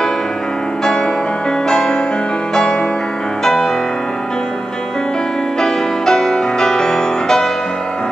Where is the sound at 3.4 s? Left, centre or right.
Centre.